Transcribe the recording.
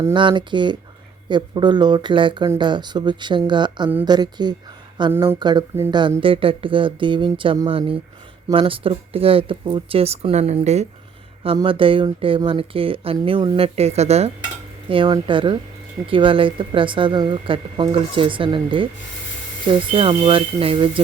అన్నానికి ఎప్పుడూ లోటు లేకుండా సుభిక్షంగా అందరికీ అన్నం కడుపు నిండా అందేటట్టుగా దీవించమ్మా అని మనస్తృప్తిగా అయితే పూజ చేసుకున్నానండి. అమ్మ దయ ఉంటే మనకి అన్నీ ఉన్నట్టే కదా, ఏమంటారు? ఇంక ఇవాళ అయితే ప్రసాదం కట్టి పొంగల్ చేశానండి. చేసి అమ్మవారికి నైవేద్యం.